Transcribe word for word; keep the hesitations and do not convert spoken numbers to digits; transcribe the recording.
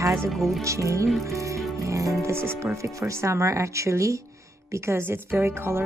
Has a gold chain, and this is perfect for summer actually because it's very colorful.